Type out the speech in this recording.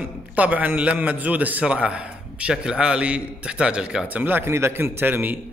طبعا لما تزود السرعة بشكل عالي تحتاج الكاتم، لكن إذا كنت ترمي.